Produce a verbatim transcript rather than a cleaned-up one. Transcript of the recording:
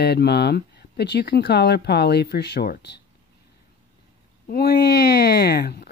Mom, but you can call her Polly for short. Wah!